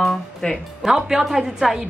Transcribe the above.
对，然后不要太去在意。